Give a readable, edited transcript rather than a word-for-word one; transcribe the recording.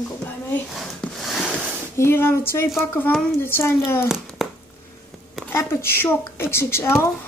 Ik ook blij mee. Hier hebben we twee pakken van. Dit zijn de Epic Shock XXL.